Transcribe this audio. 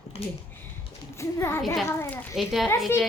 এটা। এটা।